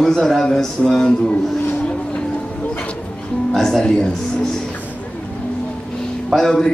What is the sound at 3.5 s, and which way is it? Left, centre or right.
Speech, centre.